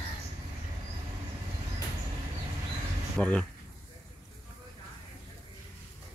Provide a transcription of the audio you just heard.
പറഞ്ഞോ.